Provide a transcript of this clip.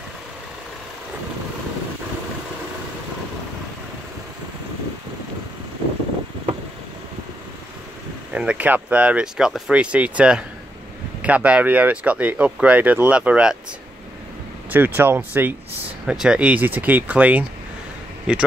In the cab there, it's got the three-seater cab area, it's got the upgraded leatherette two-tone seats, which are easy to keep clean. Your